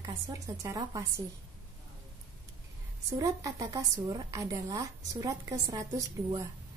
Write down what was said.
At-Takatsur secara fasih. Surat At-Takatsur adalah surat ke-102.